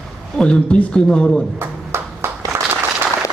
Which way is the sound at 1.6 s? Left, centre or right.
Right.